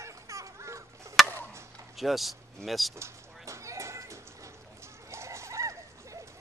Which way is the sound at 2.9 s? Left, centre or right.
Right.